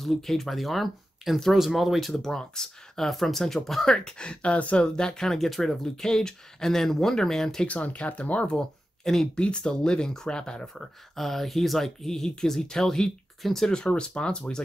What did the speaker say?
Luke Cage by the arm and throws him all the way to the Bronx from Central Park. So that kind of gets rid of Luke Cage. And then Wonder Man takes on Captain Marvel, and he beats the living crap out of her. He's like, because he considers her responsible. He's like,